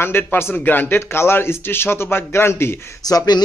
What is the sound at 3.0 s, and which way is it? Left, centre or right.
Speech, left.